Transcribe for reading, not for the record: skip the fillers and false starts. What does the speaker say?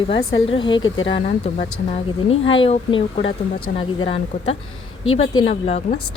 Viewers, ಎಲ್ಲರೂ ಹೇಗಿದ್ದೀರಾ? ನಾನು ತುಂಬ ಚೆನ್ನಾಗಿದ್ದೀನಿ. I hope ನೀವು ಕೂಡ ತುಂಬ ಚೆನ್ನಾಗಿದ್ದೀರಾ ಅನ್ಕೋತಾ ಇವತ್ತಿನ ವ್ಲಾಗ್ನ.